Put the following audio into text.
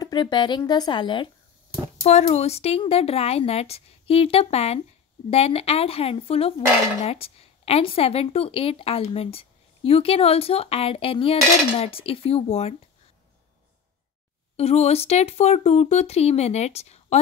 Preparing the salad. For roasting the dry nuts, heat a pan, then add handful of walnuts and 7 to 8 almonds. You can also add any other nuts if you want. Roast it for 2 to 3 minutes.